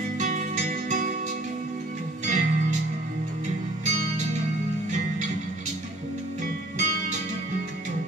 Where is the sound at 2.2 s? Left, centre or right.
Right.